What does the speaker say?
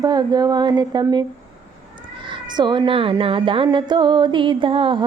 ભગવાન, તમે સોનાના દાન તો દીધા.